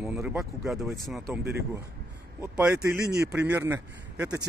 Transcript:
Вон рыбак угадывается на том берегу. Вот по этой линии примерно эта